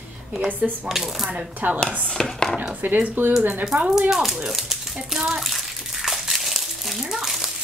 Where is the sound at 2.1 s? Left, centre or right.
Centre.